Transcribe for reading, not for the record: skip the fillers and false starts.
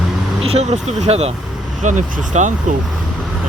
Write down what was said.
I się po prostu wysiada. Żadnych przystanków.